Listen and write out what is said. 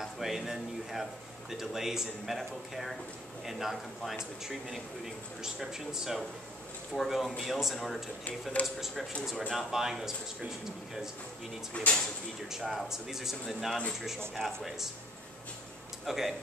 Pathway, and then you have the delays in medical care and noncompliance with treatment, including prescriptions. So foregoing meals in order to pay for those prescriptions or not buying those prescriptions because you need to be able to feed your child. So these are some of the non-nutritional pathways. Okay.